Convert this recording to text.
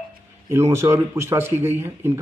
इन लोगों से और भी पूछताछ की गई है। इनका।